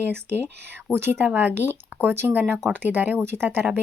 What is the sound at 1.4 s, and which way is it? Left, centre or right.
Speech, right.